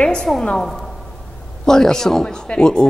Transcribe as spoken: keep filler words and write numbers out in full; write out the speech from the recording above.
Preço ou não? Variação. O,